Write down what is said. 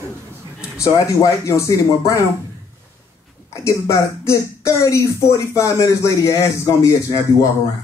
So after you wipe, you don't see any more brown. I give about a good 30, 45 minutes later, your ass is going to be itching after you walk around.